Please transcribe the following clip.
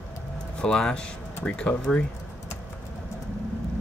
Flash recovery.